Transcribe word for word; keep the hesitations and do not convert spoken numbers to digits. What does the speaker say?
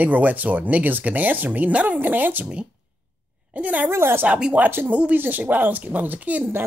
Negroettes or niggas can answer me. None of them can answer me. And then I realized I'll be watching movies and shit while I was, when I was a kid, and I